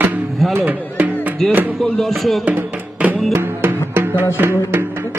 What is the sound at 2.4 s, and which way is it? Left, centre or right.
Music, right.